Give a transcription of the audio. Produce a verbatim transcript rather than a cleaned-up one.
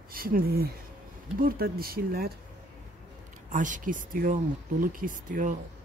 Şimdi burada dişiller aşk istiyor, mutluluk istiyor.